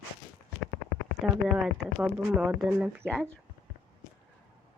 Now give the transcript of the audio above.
Так, давайте робимо 1 на 5.